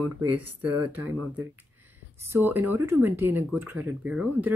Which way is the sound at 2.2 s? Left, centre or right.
Centre.